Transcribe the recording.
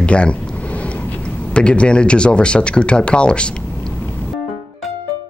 Again, big advantages over set screw type collars.